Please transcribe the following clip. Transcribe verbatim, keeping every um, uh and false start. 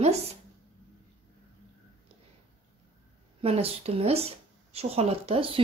Mana sutimiz shu holatda.